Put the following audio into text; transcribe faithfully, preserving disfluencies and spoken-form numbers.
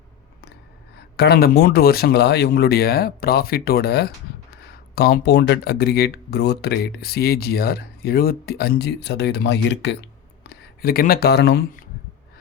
கடந்த மூன்று வருஷங்களாக இவங்களுடைய ப்ராஃபிட்டோட compounded aggregate growth rate C A G R எழுபத்தி அஞ்சு சதவீதமாக இருக்குது. இதுக்கு என்ன காரணம்?